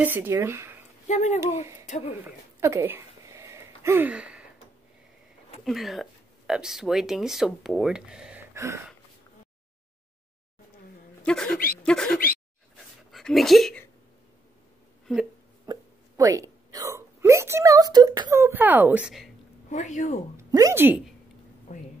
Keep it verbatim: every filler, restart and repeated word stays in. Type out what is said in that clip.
Just sit here. Yeah, I'm gonna go tub over there. Okay. I'm just waiting. So bored. Mickey? Wait. Mickey Mouse the Clubhouse. Who are you? Luigi. Wait.